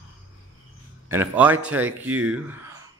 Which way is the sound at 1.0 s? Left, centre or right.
Centre.